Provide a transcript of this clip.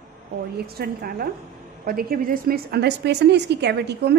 और ये एक्स्ट्रा निकाला। और देखिए अभी जो इसमें अंदर स्पेस है ना, इसकी कैविटी को मैं।